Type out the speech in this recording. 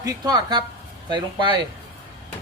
พริกทอดครับ ใส่ลงไป